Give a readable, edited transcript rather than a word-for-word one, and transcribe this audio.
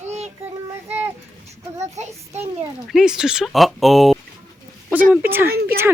Kırmızı çikolata istemiyorum. Ne istiyorsun? Uh-oh. O zaman bir tane.